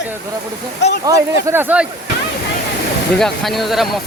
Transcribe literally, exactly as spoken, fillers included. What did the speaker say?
ধরা পড়েছে। ওই এদিকে সরে আসো, ওই। দীঘা স্থানীয় যারা মৎস্য।